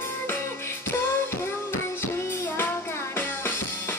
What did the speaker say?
조금만 쉬어가려.